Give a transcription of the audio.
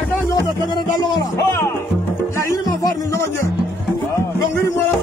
Kɛra ɲɔgɔn fɛ kɛnɛ da lɔgɔ la. Ka yiri ma fɔ ni ɲɔgɔn cɛ. Dɔnkili bɔra.